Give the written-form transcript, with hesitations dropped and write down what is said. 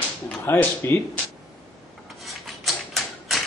Now, highest speed.